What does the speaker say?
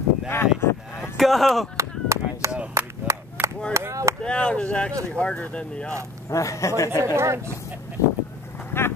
Nice, nice. Go! Breathe up, breathe up. The down is actually harder than the up. 20 seconds.